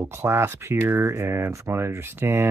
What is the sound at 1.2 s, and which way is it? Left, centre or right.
Speech, right.